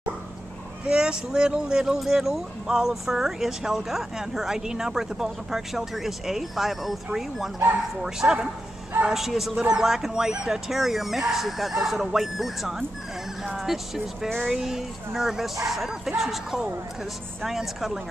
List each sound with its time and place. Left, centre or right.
0.8 s speech: centre